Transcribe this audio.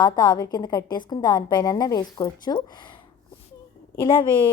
ఆవిరి కింద కట్టేసుకుని దానిపైన వేసుకోవచ్చు. ఇలా.